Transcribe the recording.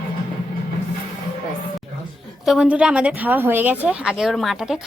তো বন্ধুরা আমাদের খাওয়া হয়ে গেছে, আগে ওর মাটাকে।